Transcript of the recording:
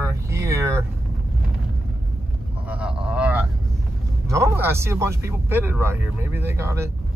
Here. All right. Normally I see a bunch of people pitted right here. Maybe they got it.